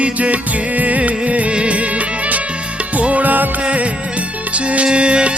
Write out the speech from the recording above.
নিজেকে পোড়াতে।